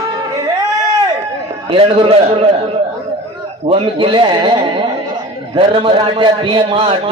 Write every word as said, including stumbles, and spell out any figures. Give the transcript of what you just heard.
ಕಿರಣ್ ಗುರುಗಳ, ಒಮ್ಮಿಕಿಲೆ ಧರ್ಮರಾಜ, ಭೀಮ.